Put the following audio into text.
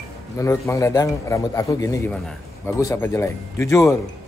Menurut Mang Dadang, rambut aku gini gimana? Bagus apa jelek? Jujur.